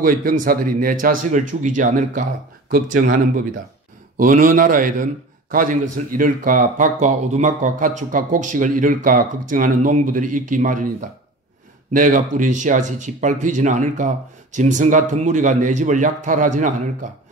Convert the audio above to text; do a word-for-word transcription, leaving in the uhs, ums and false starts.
병사들이 내 자식을 죽이지 않을까 걱정하는 법이다. 어느 나라에든 가진 것을 잃을까, 밭과 오두막과 가축과 곡식을 잃을까 걱정하는 농부들이 있기 마련이다. 내가 뿌린 씨앗이 짓밟히지는 않을까, 짐승 같은 무리가 내 집을 약탈하지는 않을까.